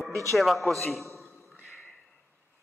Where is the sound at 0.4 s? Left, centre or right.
Centre.